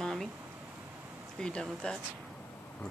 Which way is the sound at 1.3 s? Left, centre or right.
Centre.